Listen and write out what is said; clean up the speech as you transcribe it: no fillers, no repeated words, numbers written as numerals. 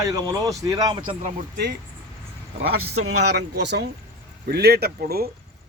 యుగములో శ్రీరామచంద్రమూర్తి రాక్షస సంహారం కోసం వెళ్ళేటప్పుడు.